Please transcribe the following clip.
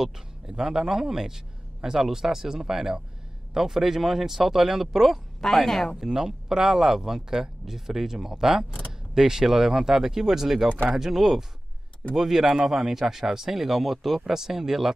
Ele vai andar normalmente, mas a luz está acesa no painel. Então o freio de mão a gente solta olhando pro painel e não para a alavanca de freio de mão, tá? Deixei ela levantada aqui, vou desligar o carro de novo e vou virar novamente a chave sem ligar o motor para acender lá.